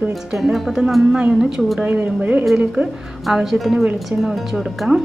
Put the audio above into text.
വെച്ചിട്ടുണ്ട്. അപ്പോൾ അത് നന്നായി ഒന്ന് ചൂടായി വരുമ്പോൾ ഇതിലേക്ക് ആവശ്യത്തിന് വെളിച്ചെണ്ണ ഒഴിച്ചു കൊടുക്കാം.